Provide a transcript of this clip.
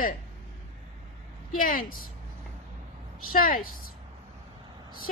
5, 6,